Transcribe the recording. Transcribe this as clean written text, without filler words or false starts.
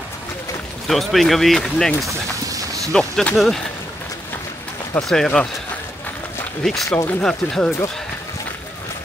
Då springer vi längs slottet nu. Passerar riksdagen här till höger.